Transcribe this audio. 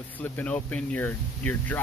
Flipping open your dry.